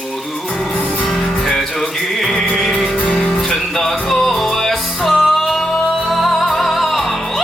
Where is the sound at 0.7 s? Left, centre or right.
Left.